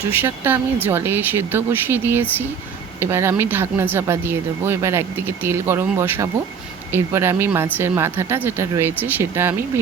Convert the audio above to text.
শাকটা আমি জলে সেদ্ধ বসিয়ে দিয়েছি। এবার আমি ঢাকনা চাপা দিয়ে দেবো। এবার একদিকে তেল গরম বসাবো। এরপর আমি মাছের মাথাটা যেটা রয়েছে সেটা আমি